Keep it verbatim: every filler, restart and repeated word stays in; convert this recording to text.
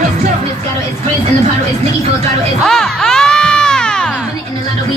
It's Moscato, it's Frizz in the bottle, it's Nicki full throttle, it's Ah! Ah! In the lotto, we.